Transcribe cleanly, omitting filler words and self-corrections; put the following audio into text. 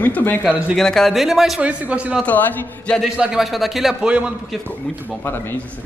Muito bem, cara, desliguei na cara dele, mas foi isso. Se gostou da trollagem, já deixa o like aqui embaixo pra dar aquele apoio, mano, porque ficou muito bom, parabéns. Isso.